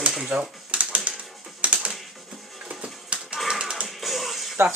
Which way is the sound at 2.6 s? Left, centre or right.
Right.